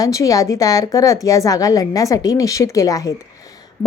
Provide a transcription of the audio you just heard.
यादी तयार करत या जागा लढण्यासाठी निश्चित केल्या आहेत.